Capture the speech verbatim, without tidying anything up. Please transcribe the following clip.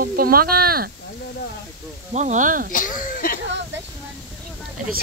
Bộ móc à? Móc hả?